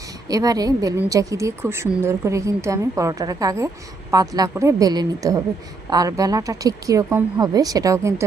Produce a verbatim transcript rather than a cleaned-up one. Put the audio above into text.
এবারে বেলুন চাকি দিয়ে খুব সুন্দর করে কিন্তু আমি পরোটাটাকে আগে পাতলা করে বেলে নিতে হবে। আর বেলাটা ঠিক কীরকম হবে সেটাও কিন্তু।